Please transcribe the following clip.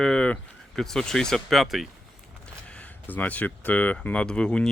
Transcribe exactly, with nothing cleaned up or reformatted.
п'ятсот шістдесят п'ять, значить, е, на двигуні.